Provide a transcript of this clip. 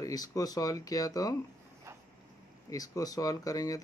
इसको सॉल्व किया तो इसको सॉल्व करेंगे।